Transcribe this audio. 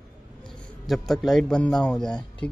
जब तक लाइट बंद ना हो जाए, ठीक।